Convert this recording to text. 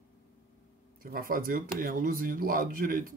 Você vai fazer o triângulozinho do lado direito.